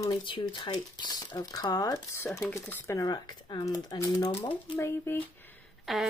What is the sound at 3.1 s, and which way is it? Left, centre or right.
Speech, left.